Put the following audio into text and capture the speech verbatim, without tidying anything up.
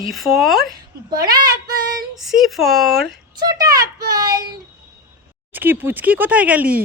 B for বড় Apple. C for ছোট Apple. পুচকি, পুচকি কোথায় গেলি?